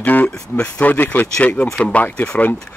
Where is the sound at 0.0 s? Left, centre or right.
Left.